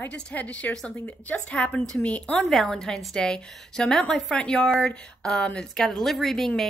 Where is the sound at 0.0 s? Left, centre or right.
Left.